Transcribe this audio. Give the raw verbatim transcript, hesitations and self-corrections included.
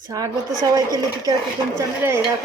স্বাগত সবাইকে লিপিকার কুকিং চ্যানেলে। এরকম।